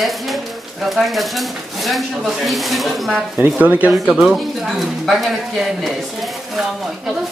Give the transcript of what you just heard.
Ratanga Junction was niet super, maar En ik toon een keer uw cadeau. Niet te doen. Bangelijk kei nice. Ja, maar ik had